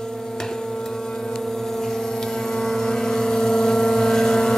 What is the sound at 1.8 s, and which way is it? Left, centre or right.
Vehicle, centre.